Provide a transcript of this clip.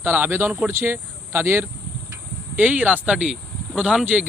তারা আবেদন করছে, তাদের এই রাস্তাটি প্রধান যে।